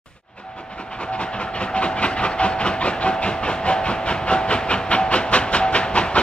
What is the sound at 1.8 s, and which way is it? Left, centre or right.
Train, left.